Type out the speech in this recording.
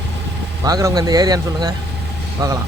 பார்க்குறவங்க இந்த ஏரியான்னு சொல்லுங்கள், பார்க்கலாம்.